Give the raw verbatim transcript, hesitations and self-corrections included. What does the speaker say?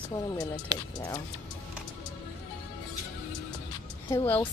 That's what I'm gonna take now. Who else?